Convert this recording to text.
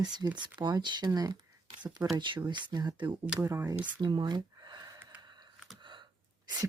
Від спадщини, заперечую весь негатив, убираю, знімаю. Всі.